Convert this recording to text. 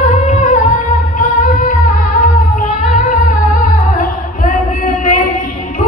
पग में।